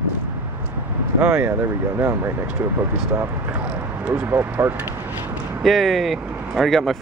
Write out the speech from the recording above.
Oh yeah, there we go. Now I'm right next to a Pokestop. Roosevelt Park. Yay! I already got my